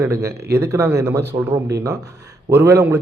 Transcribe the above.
எடுங்க. எதுக்கு நாங்கள் இந்த மாதிரி சொல்கிறோம் அப்படின்னா, ஒருவேளை உங்களுக்கு